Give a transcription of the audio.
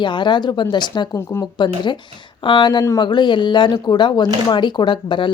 ಯಾರಾದರೂ ಬಂದು ಅರ್ಶಿನ ಕುಂಕುಮಕ್ಕೆ ಬಂದರೆ ನನ್ನ ಮಗಳು ಎಲ್ಲನೂ ಕೂಡ ಒಂದು ಮಾಡಿ ಕೊಡೋಕ್ಕೆ ಬರಲ್ಲ.